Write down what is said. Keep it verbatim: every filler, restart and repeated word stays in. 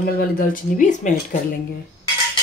Normal वाली दालचीनी भी इसमें ऐड कर लेंगे।